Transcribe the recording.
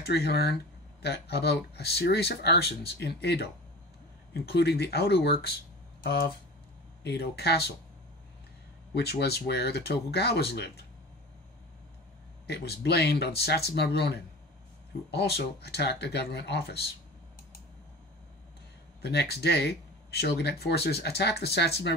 After he learned that about a series of arsons in Edo, including the outer works of Edo Castle, which was where the Tokugawas lived. It was blamed on Satsuma Ronin, who also attacked a government office. The next day, shogunate forces attacked the Satsuma